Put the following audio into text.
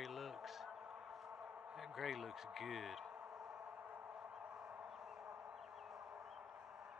Looks. That gray looks good.